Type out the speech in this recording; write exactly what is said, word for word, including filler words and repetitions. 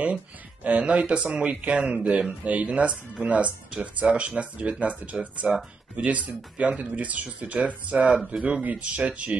No i to są weekendy jedenastego dwunastego czerwca, osiemnastego dziewiętnastego czerwca, dwudziestego piątego dwudziestego szóstego czerwca, drugiego trzeciego.